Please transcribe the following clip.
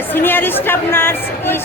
Senior staff nurse.